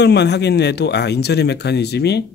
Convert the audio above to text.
만 확인해도 아, injury mechanism이.